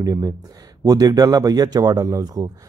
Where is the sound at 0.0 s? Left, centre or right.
Right.